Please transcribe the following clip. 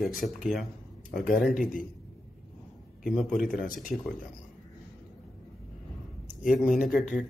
Accept किया और guarantee दी कि मैं पूरी तरह से ठीक हो जाऊंगा। एक महीने के।